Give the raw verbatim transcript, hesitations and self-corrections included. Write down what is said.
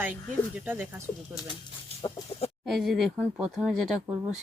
Like দিয়ে ভিডিওটা দেখা শুরু করবেন। এই যে দেখুন, প্রথমে যেটা করব।